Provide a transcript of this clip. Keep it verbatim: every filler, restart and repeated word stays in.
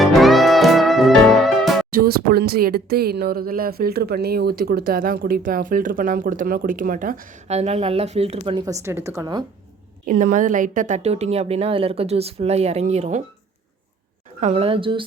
Juice புழிஞ்சு எடுத்து இன்னொரு இதில் ஃபில்ட்ரு பண்ணி ஊற்றி கொடுத்தா தான் குடிப்பேன். ஃபில்ட்ரு பண்ணாமல் கொடுத்தோம்னா குடிக்க மாட்டான். அதனால் நல்லா ஃபில்ட்ரு பண்ணி ஃபஸ்ட்டு எடுத்துக்கணும். இந்த மாதிரி லைட்டாக தட்டி விட்டிங்க அப்படின்னா அதில் இருக்க ஜூஸ் ஃபுல்லாக இறங்கிரும். அவ்வளோதான் ஜூஸ்.